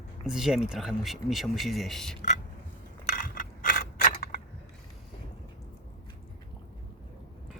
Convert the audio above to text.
Z ziemi trochę misio musi zjeść.